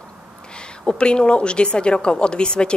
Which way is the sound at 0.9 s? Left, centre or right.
Left.